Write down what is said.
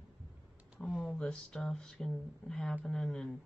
All this stuff's happening and